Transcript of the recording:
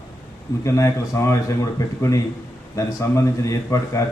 ముఖ్య నాయకుల సమావేశం కూడా పెట్టుకుని దానికి సంబంధించిన ఏర్పాటు.